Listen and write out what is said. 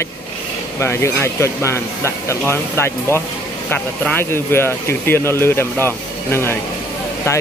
បាទយើងអាចចុចបានដាក់ទាំងអស់ផ្ដាច់អំបោះកាត់អត្រាយគឺវាជើងទៀននៅលើតែម្ដងហ្នឹងហើយ។